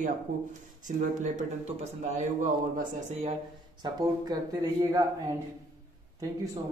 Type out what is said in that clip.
आपको silver play button तो पसंद आया होगा और बस ऐसे ही यार सपोर्ट करते रहिएगा and thank you so.